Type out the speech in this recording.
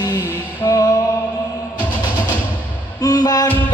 ของ บ้าน